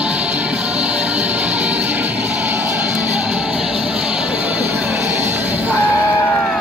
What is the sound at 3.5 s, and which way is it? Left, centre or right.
Music, centre.